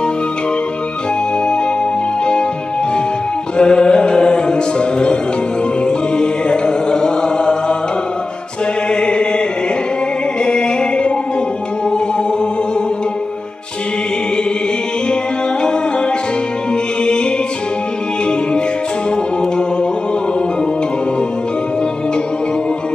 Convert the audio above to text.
人生呀，谁不喜呀喜情处。